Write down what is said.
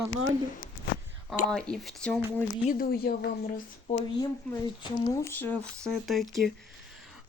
Каналі. І в цьому відео я вам розповім, чому ж все-таки.